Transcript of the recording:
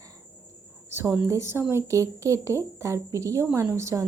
সন্ধ্যের সময় কেক কেটে তার প্রিয় মানুষজন।